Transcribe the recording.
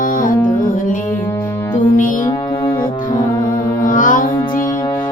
বাদলে তুমি কোথা আজি?